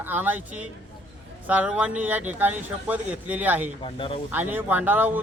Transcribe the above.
आणायची सर्वांनी या ठिकाणी शपथ घेतलेली आहे आणि भंडारा.